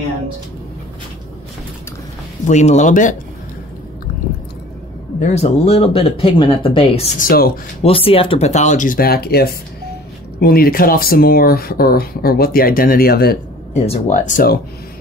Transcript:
And bleeding a little bit. There's a little bit of pigment at the base. So we'll see after pathology's back if we'll need to cut off some more or what the identity of it is or what. So.